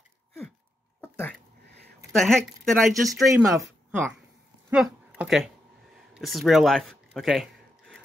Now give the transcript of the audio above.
What the heck did I just dream of? Huh. Huh. Okay. This is real life. Okay.